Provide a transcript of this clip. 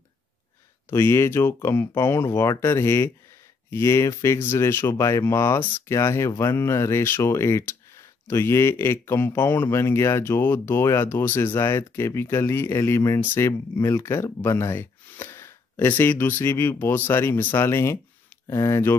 तो ये जो कंपाउंड वाटर है ये fixed ratio by mass क्या है, 1:8। तो ये एक कंपाउंड बन गया जो दो या दो से ज़ायद केमिकली एलिमेंट से मिलकर बना है। ऐसे ही दूसरी भी बहुत सारी मिसालें हैं जो।